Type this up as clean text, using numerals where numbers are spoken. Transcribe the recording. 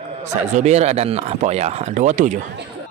Syed Zubir dan Poya 27.